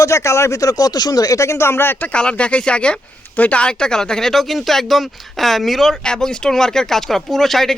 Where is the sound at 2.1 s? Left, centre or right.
Centre.